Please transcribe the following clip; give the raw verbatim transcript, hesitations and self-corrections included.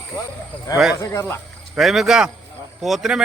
റഹീമിക്ക, പോത്തിനെ.